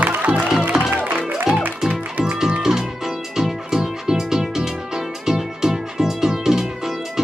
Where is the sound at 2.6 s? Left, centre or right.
Centre.